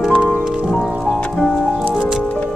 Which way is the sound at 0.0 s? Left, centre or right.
Centre.